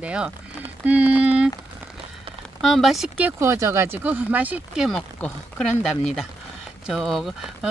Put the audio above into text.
맛있게 구워져 가지고 맛있게 먹고 그런답니다.